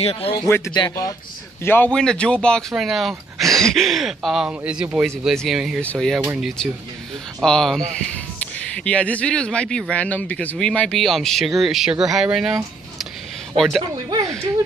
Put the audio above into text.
Here with the dad. Y'all, we're in the jewel box right now. It's your boy Blaze Gaming here. So yeah, we're in YouTube. Yeah, this videos might be random because we might be sugar high right now. Or totally weird, dude.